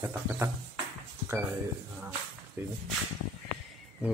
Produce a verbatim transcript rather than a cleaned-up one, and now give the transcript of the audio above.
Petak-petak kayak nah, seperti ini. Ini.